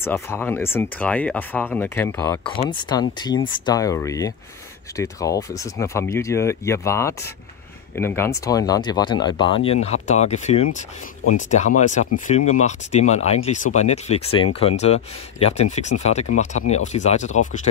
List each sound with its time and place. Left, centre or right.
0.0 s speech: centre; by 17.6 s left